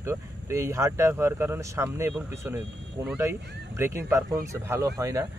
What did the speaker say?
তো এই hard tyre হওয়ার কারণে সামনে এবং পিছনে কোনোটাই ব্রেকিং পারফরমেন্স ভালো হয় না।